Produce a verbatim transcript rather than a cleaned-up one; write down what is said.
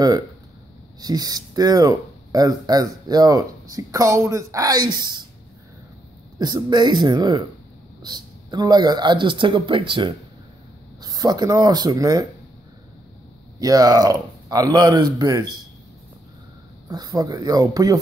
Look, she's still as, as, yo, she cold as ice. It's amazing. Look, it look like I, I just took a picture. It's fucking awesome, man. Yo, I love this bitch. I fucking, yo, put your